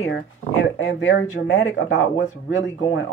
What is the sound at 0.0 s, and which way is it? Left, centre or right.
Speech, left.